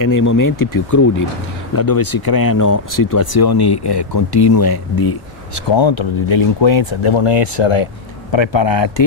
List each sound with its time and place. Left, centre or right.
0.0 s speech: left
5.7 s speech: left